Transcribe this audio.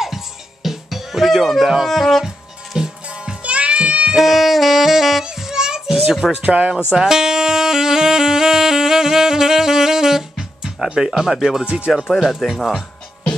What are you doing, Belle? Is this your first try on the sax? I might be able to teach you how to play that thing, huh?